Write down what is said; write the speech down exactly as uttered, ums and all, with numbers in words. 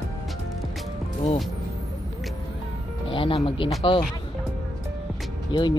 Oh. Ayan na, mag-ina ko. Yun.